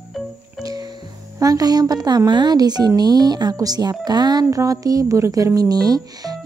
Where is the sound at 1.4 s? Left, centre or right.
Right.